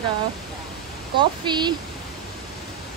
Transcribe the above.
Coffee.